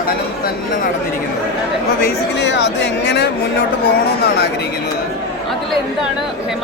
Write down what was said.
പഠനം തന്നെ നടന്നിരിക്കുന്നത്. അപ്പോൾ ബേസിക്കലി അത് എങ്ങനെ മുന്നോട്ട് പോകണമെന്നാണ് ആഗ്രഹിക്കുന്നത്? അതിലെന്താണ് ഹേമ?